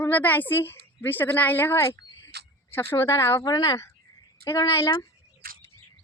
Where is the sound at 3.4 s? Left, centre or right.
Left.